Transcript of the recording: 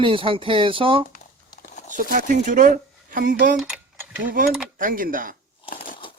올린 상태에서 스타팅 줄을 한 번, 두 번 당긴다.